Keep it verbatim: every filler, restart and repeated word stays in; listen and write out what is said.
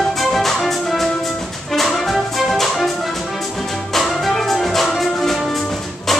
(no speech)